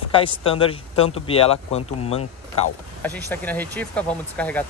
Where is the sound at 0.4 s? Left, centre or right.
Centre.